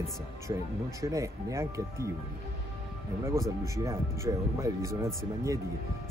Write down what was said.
Cioè non ce n'è neanche a Tivoli, è una cosa allucinante, cioè ormai le risonanze magnetiche.